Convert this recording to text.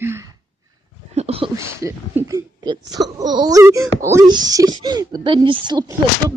Oh shit. It's holy shit. The bed just slipped up.